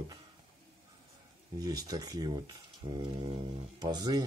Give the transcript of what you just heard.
Есть такие вот пазы.